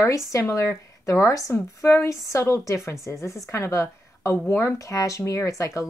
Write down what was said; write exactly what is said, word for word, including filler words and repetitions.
Very similar. There are some very subtle differences. This is kind of a, a warm cashmere. It's like a